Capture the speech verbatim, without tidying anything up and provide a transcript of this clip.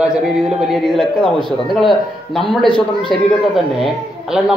ചെറിയ രീതിയിൽ വലിയ രീതിയിലൊക്കെ നമുക്ക് സ്തോത്രം. നിങ്ങൾ നമ്മുടെ സ്തോത്രം ശരീരത്തെ തന്നെ അല്ലെങ്കിൽ.